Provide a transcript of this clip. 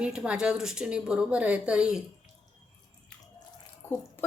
मीठ माझ्या दृष्टीने बरोबर आहे, तरी खूपच.